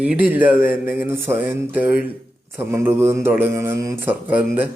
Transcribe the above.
വീടില്ലാതെ എന്തെങ്കിലും സ്വയം തൊഴിൽ സംരംഭം തുടങ്ങണമെന്ന് സർക്കാരിന്റെ.